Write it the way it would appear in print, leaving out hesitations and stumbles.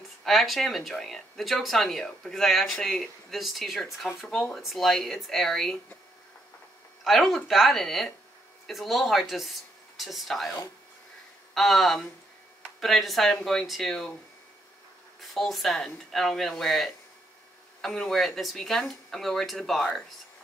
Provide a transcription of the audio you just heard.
I actually am enjoying it. The joke's on you, because this t-shirt's comfortable, it's light, it's airy. I don't look bad in it. It's a little hard to style. But I decided I'm going to full send, and I'm going to wear it. I'm going to wear it this weekend. I'm going to wear it to the bars.